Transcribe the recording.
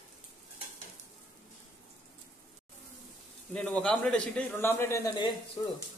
నేను ఒక omelette వేసింటే 2 omelette అయిందండి చూడు.